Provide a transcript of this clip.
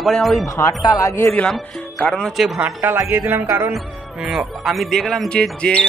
তারপরে আমি ওই ভাঁড়টা লাগিয়ে দিলাম, কারণ হচ্ছে ভাঁড়টা লাগিয়ে দিলাম কারণ আমি দেখলাম যে